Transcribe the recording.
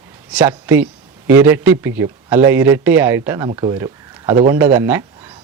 ശക്തി ഇരട്ടിപ്പിക്കും, അല്ല ഇരട്ടിയായിട്ട് നമുക്ക് വരും. അതുകൊണ്ട് തന്നെ